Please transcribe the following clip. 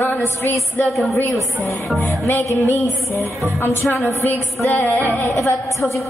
On the streets looking real sad, making me sad. I'm trying to fix that. If I told you.